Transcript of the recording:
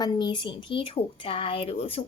มันมีสิ่งที่ถูกใจหรือรู้สึก